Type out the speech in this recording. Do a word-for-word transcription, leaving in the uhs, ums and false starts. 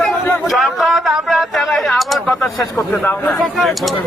যখন আমরা জেলায়, আমার কথা শেষ করতে দাও না।